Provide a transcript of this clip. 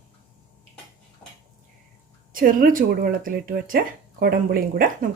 ചെറു ചൂടുവെള്ളത്തിലിട്ട് വെച്ച കുടംപുളിയും കൂടെ നമുക്ക്